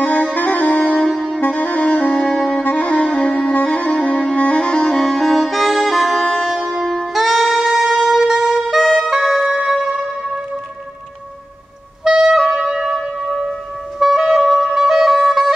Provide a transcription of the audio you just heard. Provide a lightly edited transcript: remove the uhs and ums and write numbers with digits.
(no speech)